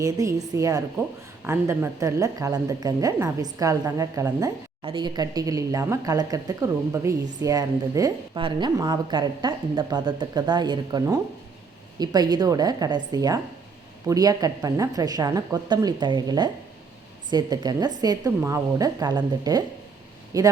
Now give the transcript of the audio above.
எது ஈஸியாக இருக்கோ அந்த மெத்தடில் கலந்துக்கங்க. நான் விஸ்கால் தாங்க கலந்தேன். அதிக கட்டிகள் இல்லாமல் கலக்கிறதுக்கு ரொம்பவே ஈஸியாக இருந்தது. பாருங்கள், மாவு கரெக்டாக இந்த பதத்துக்கு தான் இருக்கணும். இப்போ இதோட கடைசியாக பொடியாக கட் பண்ண ஃப்ரெஷ்ஷான கொத்தமல்லி தழைகளை சேர்த்துக்கங்க. சேர்த்து மாவோடு கலந்துட்டு இதை